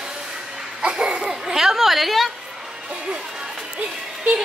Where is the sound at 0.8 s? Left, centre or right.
Right.